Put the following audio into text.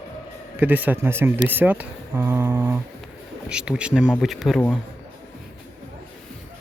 50 на 70. Штучне, мабуть, перо.